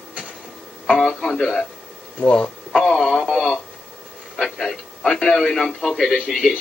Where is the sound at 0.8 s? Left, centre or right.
Centre.